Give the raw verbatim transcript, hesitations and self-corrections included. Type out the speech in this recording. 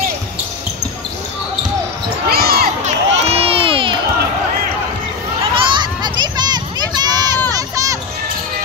Come on! Defense! Defense! Hands up!